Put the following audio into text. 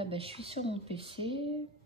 Je suis sur mon PC.